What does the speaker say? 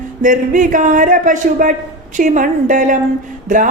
നിർവികാര പശുപക്ഷിമണ്ഡലം.